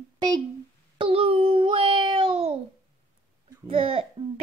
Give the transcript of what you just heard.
Big blue whale. Cool. The